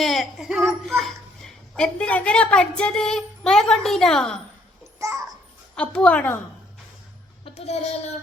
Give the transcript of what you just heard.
എന്തിനെങ്ങനെയാ പഠിച്ചത്? മഴ കൊണ്ടീനോ? അപ്പുവാണോ? അപ്പു തരാലോ.